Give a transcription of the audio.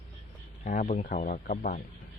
หาเบิ่งเขาแล้วกลับบ้าน